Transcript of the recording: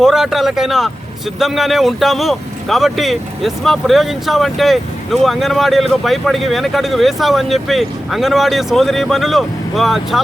పోరాటాలకైనా సిద్ధంగానే ఉంటాము. కాబట్టి ఎస్మా ప్రయోగించావంటే నువ్వు అంగన్వాడీలకు భయపడి వెనకడుగు వేశావని చెప్పి అంగన్వాడీ సోదరీమణులు చాలా.